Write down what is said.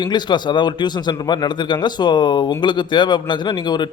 English class, அதாவது ஒரு tuition centre மாதிரி நடத்திருக்காங்க. ஸோ உங்களுக்கு தேவை அப்படின்னாச்சுன்னா நீங்கள் ஒரு